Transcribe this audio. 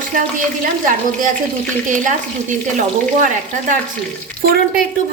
মশলাও দিয়ে দিলাম, যার মধ্যে আছে 2-3টে এলাচ, 2-3টে লবঙ্গ আর একটা দারচিনি। ফোড়নটা একটু।